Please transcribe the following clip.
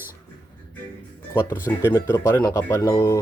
4 cm pa rin ang kapal ng